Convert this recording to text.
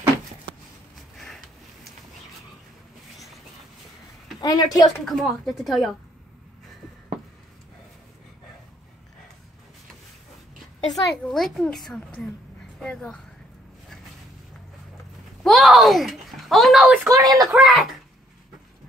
And their tails can come off, just to tell y'all. It's like licking something. There you go. Whoa! Oh no, it's going in the crack!